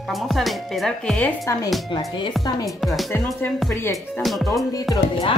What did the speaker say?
Vamos a esperar que esta mezcla se nos enfríe. Aquí están los 2 litros de agua.